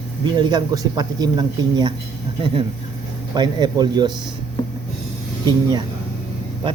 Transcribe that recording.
Binalikan ko si Patikim ng pinya. Pineapple juice. Pinya.